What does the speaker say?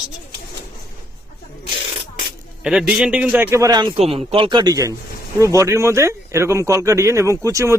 এটা ডিজাইনটা কিন্তু একেবারে আনকমন, কলকা ডিজাইন, পুরো বডির মধ্যে এরকম কলকা ডিজাইন এবং কুচির মধ্যে।